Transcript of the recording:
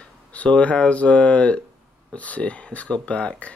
So it has let's see, let's go back.